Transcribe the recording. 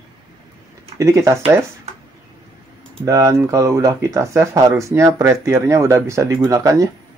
Ini kita save. Dan kalau udah kita save, harusnya Prettier-nya udah bisa digunakan ya.